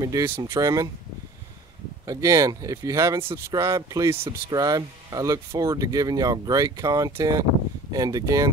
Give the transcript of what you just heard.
Me do some trimming. Again, if you haven't subscribed, please subscribe. I look forward to giving y'all great content. And again,